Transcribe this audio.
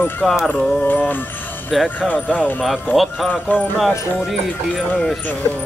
কারণ, দেখা দাও না কথা কও না করি কি।